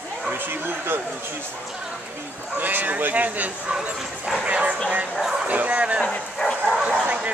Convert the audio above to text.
I mean, she moved up, and she's next to the Wegmans. Her head is in the They got a, looks like.